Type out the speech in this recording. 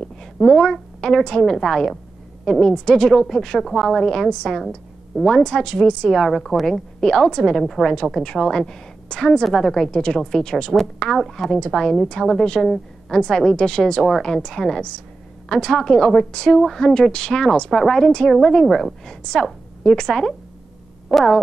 More entertainment value. It means digital picture quality and sound, one-touch VCR recording, the ultimate in parental control, and tons of other great digital features without having to buy a new television, unsightly dishes, or antennas. I'm talking over 200 channels brought right into your living room. So, you excited? Well,